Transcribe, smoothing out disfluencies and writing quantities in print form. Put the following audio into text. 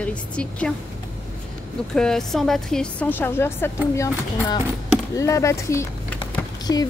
Caractéristique. Donc sans batterie et sans chargeur, ça tombe bien parce qu'on a la batterie qui est